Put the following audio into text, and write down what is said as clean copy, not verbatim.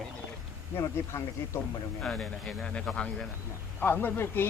เนี่ยเมื่อกี้พังตะกี้ตุ่มมาตรงนี้ เออเนี่ยนะเห็นนะในกระพังอยู่นั่นน่ะ อ๋อเมื่อกี้